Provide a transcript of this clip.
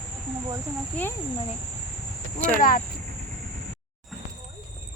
এখানে বলছে নাকি মানে পুরো রাত।